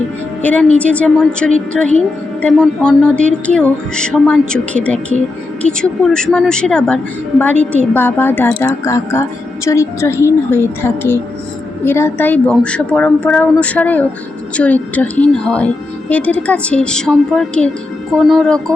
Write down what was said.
এরা নিজে যেমন চরিত্রহীন, তেমন অন্যদেরকেও সমান চোখে দেখে। কিছু পুরুষ মানুষের আবার বাড়িতে বাবা, দাদা, কাকা চরিত্রহীন হয়ে থাকে। এরা তাই বংশ পরম্পরা অনুসারেও চরিত্রহীন হয়। এদের কাছে সম্পর্কের কোনো রকম।